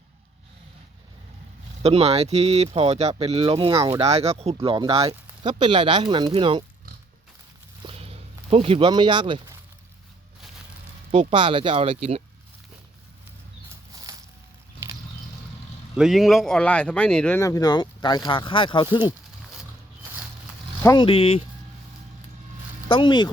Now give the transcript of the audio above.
ต้นไม้ที่พอจะเป็นล้มเงาได้ก็ขุดหลอมได้ ก็เป็นรายได้ทั้งนั้นพี่น้อง ผมคิดว่าไม่ยากเลย ปลูกป่าแล้วจะเอาอะไรกิน แล้วยิ่งโลกออนไลน์สมัยนี้ด้วยนะพี่น้อง การค้าขายเขาถึง ห้องดี ต้องมี